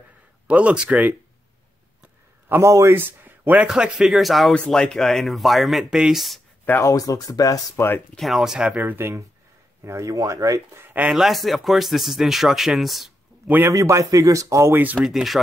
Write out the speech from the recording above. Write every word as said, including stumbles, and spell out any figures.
But it looks great. I'm always, when I collect figures, I always like uh, an environment base. That always looks the best, but you can't always have everything you know you want, right? And lastly, of course, this is the instructions. Whenever you buy figures, always read the instructions.